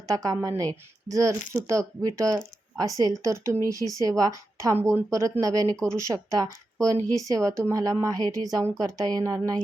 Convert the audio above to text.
कामा नये. जर सुतक विटळ असेल तर तुम्ही ही सेवा थांबवून परत नव्याने करू शकता, पण ही सेवा तुम्हाला माहेरी जाऊन करता येणार नाही.